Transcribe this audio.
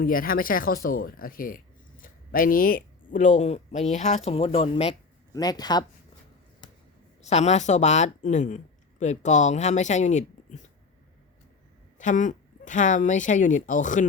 Rear ถ้าไม่ใช่เข้า soul โอเค ใบนี้ลงใบนี้ถ้าสมมุติโดนแม็กแม็กทับ สามารถ soul blast 1เปิดกองถ้าไม่ใช่ unit ถ้าไม่ใช่ unit เอาขึ้น